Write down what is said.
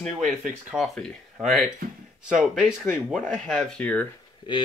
New way to fix coffee. All right. So basically what I have here is